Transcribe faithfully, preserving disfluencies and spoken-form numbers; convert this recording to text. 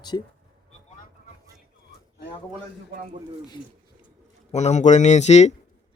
প্রণাম করে নিয়েছি।